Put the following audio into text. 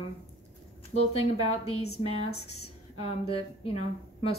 Little thing about these masks that, you know, most